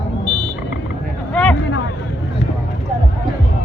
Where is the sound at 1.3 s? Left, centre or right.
Centre.